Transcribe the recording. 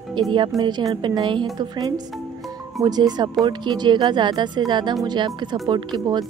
यदि आप मेरे चैनल पर नए हैं तो फ्रेंड्स मुझे सपोर्ट कीजिएगा ज़्यादा से ज़्यादा, मुझे आपके सपोर्ट की बहुत।